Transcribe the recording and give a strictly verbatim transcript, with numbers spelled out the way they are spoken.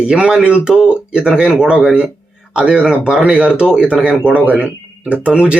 ఇమ్మానీలతో ఇతనికైన గొడవ కానీ, అదేవిధంగా భరణి గారితో ఇతనికైన గొడవ కానీ, ఇంకా తనుజ.